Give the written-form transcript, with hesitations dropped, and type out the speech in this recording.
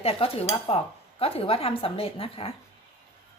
แต่ก็ถือว่าปอกก็ถือว่าทำสำเร็จนะคะ